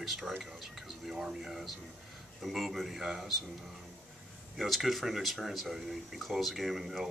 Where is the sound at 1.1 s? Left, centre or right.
Centre.